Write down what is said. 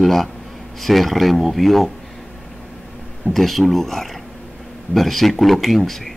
Se removió de su lugar. Versículo 15.